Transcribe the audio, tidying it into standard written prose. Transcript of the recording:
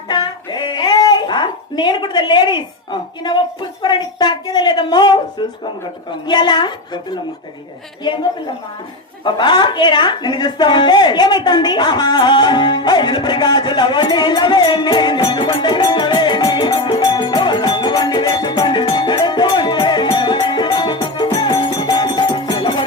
ఏయ్, ఆ? నేను కూడా లేడీస్. ఆ. ఈయన పుష్పరాణి తగ్గేదే లేదమ్మో. చూసుకొని కట్టుకోమ్మా. ఎలా? గబ్బిలమ్మ తగిలే. ఏమో పిల్లమ్మా. బాబా. ఏరా? నిన్ను చూస్తా ఉంటే ఏమైతుంది? ఆహా, ఓయ్ నిలుపురి గాజులవని లవేని, నిన్ను కొండ పిల్లవేని, ఓ లంగవన్నీ వేసుకొని నడుస్తూ ఉంటే.